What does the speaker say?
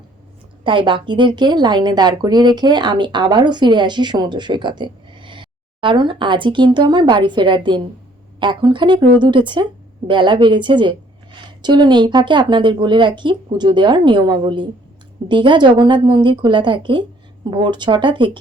তাই বাকিদেরকে লাইনে দাঁড় করিয়ে রেখে আমি আবারও ফিরে আসি সমুদ্র সৈকতে, কারণ আজই কিন্তু আমার বাড়ি ফেরার দিন। এখন খানিক রোদ উঠেছে, বেলা বেড়েছে যে। চলুন এই ফাঁকে আপনাদের বলে রাখি পুজো দেওয়ার নিয়মাবলী। দীঘা জগন্নাথ মন্দির খোলা থাকে ভোর 6টা থেকে।